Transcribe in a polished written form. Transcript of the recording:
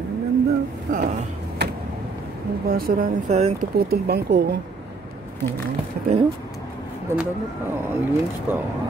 Ang ganda. Ah. Ang basura, sayang ito po itong bangko. Oo, kita nyo? Ang ganda na pa. Oh. Ang linis pa. Oh.